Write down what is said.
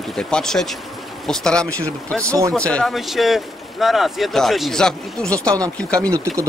Tutaj patrzeć. Postaramy się, żeby pod słońce. Postaramy się na raz, jednocześnie. Tak, i już zostało nam kilka minut tylko do.